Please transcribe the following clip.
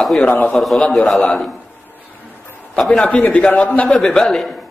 Aku ya ora ngosor salat, ya ora lali. Tapi Nabi ngendikan ngoten, tapi lebih balik.